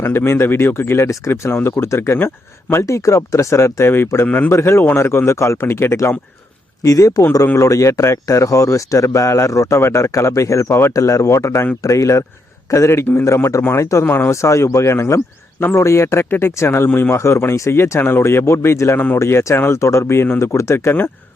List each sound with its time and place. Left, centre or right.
0.0 s speech: left
2.8 s speech: left
6.8 s speech: left
7.4 s speech: left
14.3 s speech: left